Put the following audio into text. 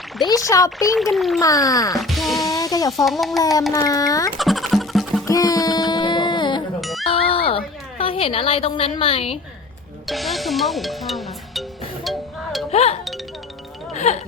ได้ช้อปปิ้งกันมา แก แกอย่าฟ้องโรงแรมนะ แก เออเธอเห็นอะไรตรงนั้นไหม นั่นคือหม้อหุงข้าวนะ